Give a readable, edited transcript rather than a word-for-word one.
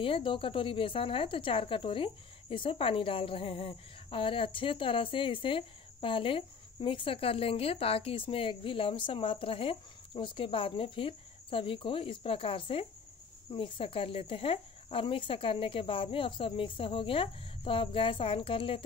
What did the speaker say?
ये 2 कटोरी बेसन है तो 4 कटोरी इसमें पानी डाल रहे हैं और अच्छे तरह से इसे पहले मिक्स कर लेंगे ताकि इसमें एक भी लम्स मत रहे। उसके बाद में फिर सभी को इस प्रकार से मिक्स कर लेते हैं और मिक्स करने के बाद में अब सब मिक्स हो गया तो अब गैस ऑन कर लेते।